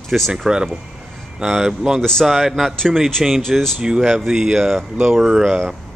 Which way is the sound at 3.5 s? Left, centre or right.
Centre.